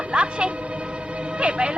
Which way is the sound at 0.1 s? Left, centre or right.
Right.